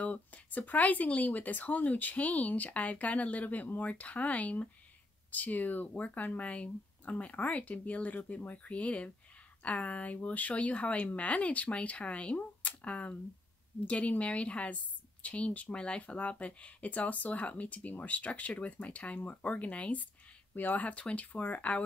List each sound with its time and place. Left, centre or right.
0.0 s speech: left